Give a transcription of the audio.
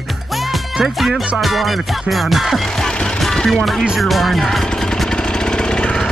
Take the inside line if you can, if you want an easier line.